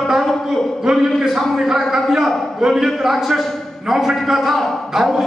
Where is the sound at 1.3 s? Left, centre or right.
Centre.